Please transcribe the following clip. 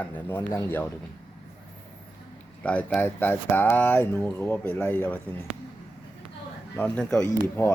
เนี่ย นอนอย่างเดียวเลย ตาย ตาย ตาย ตาย หนูก็บ่ไปไล่แล้วว่าทีนี้ นอนเทิงเก้าอี้พ่อ